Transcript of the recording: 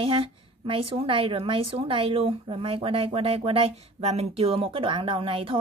Ha, may xuống đây rồi may xuống đây luôn, rồi may qua đây, qua đây, qua đây, và mình chừa một cái đoạn đầu này thôi.